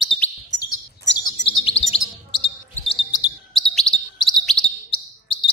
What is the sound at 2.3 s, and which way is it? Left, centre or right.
Basketball bounce, left.